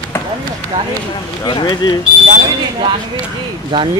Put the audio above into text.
Janhvi ji. Janhvi ji. Janhvi.